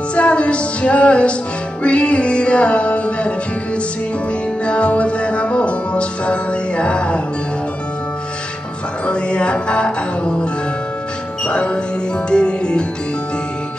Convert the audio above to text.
Others just read of. And if you could see me now, well then I'm almost finally out of. I'm finally out of. I'm finally.